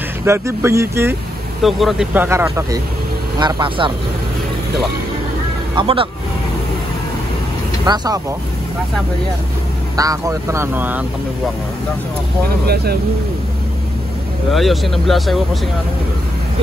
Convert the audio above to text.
Dadi bengi iki tuku roti bakar otok iki ngarep pasar. Iki lho. Apa, Dok? Rasa apa? Rasa bayar. Takok tenan antemi wong. Langsung apa lho? 16.000. Ya ayo sing 16.000 apa sing anu lho.